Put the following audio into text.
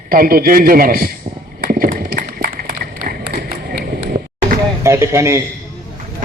थांबतो. जय हिंद, जय महाराष्ट्र. या ठिकाणी.